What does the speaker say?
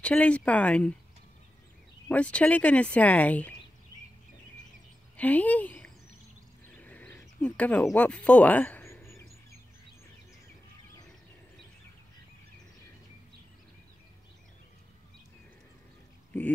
Chilli's bone. What's Chilli gonna say? Hey? You give it what for?